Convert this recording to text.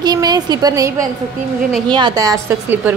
कि मैं स्लीपर नहीं पहन सकती, मुझे नहीं आता है आज तक स्लीपर।